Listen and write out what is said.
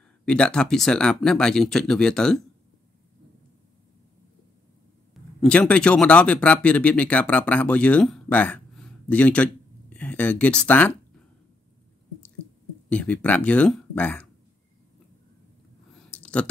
វាដាក់ថា Pixel App ណាបាទយើងចុចលើវាទៅអញ្ចឹងពេលចូលមកដល់វាប្រាប់ពីរបៀបនៃការប្រើប្រាស់របស់យើងបាទដែលយើងចុច get start នេះវាប្រាប់យើងបាទ។